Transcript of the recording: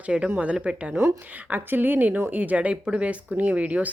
చేయడం మొదలుపెట్టాను. యాక్చువల్లీ నేను ఈ జడ ఇప్పుడు వేసుకుని వీడియోస్.